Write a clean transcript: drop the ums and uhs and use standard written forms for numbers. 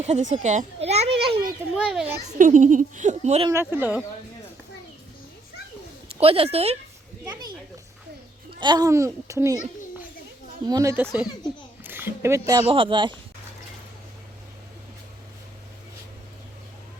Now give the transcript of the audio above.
রেখে দিছো কে? আমি রাখিনি তো, মরে রাখছি। মরেম রাখছিল। কই যাস তুই এখন? ঠুনি মনে হইতেছে এবার তা বহা যায়।